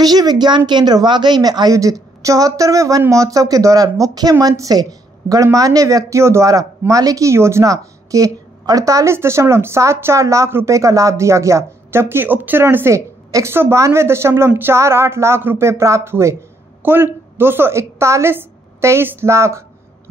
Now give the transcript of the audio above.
कृषि विज्ञान केंद्र वागई में आयोजित 74वें वन महोत्सव के दौरान मुख्य मंच से गणमान्य व्यक्तियों द्वारा मालिकी योजना के 48.74 लाख रुपए का लाभ दिया गया, जबकि उपचरण से 192.48 लाख रुपए प्राप्त हुए। कुल 241.23 लाख।